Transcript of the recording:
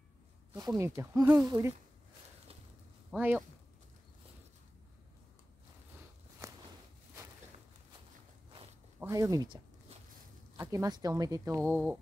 どこみみちゃん。おいで。おはよう。おはよう、みみちゃん。明けましておめでとう。